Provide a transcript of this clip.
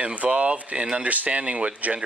Involved in understanding what gender